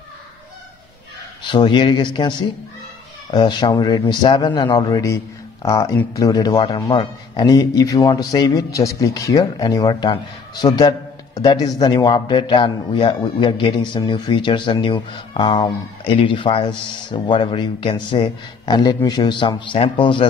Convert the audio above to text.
So here you guys can see Xiaomi Redmi 7 and already included watermark. And if you want to save it, just click here and you are done. So that is the new update, and we are getting some new features and new LUT files, whatever you can say. And let me show you some samples.